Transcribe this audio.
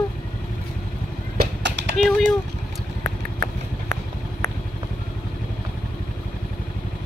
Iu, iu.